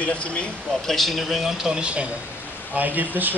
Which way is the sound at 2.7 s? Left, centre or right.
Right.